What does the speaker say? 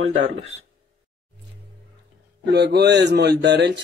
Moldarlos. Luego de desmoldar el